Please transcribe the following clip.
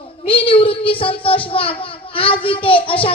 मी निवृत्ती संतोष वाघ आज इथे अशा.